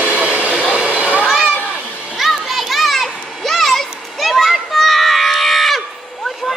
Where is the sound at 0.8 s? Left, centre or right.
Right.